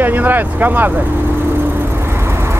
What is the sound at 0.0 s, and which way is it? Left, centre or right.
Vehicle, right.